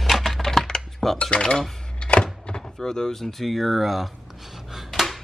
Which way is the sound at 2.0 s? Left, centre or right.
Left.